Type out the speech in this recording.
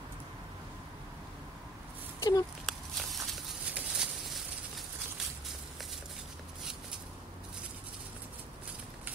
Come on.